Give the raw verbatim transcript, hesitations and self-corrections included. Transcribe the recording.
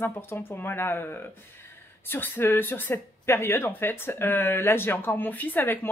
Important pour moi là, euh, sur, ce, sur cette période en fait. Euh, là j'ai encore mon fils avec moi.